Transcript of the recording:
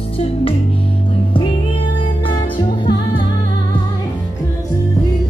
To me, I feel a natural high 'cause of you.